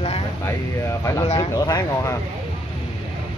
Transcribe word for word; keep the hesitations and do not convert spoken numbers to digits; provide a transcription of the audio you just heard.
Tại phải làm trước nửa tháng ngon ha.